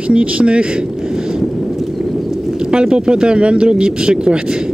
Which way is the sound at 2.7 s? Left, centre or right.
Right.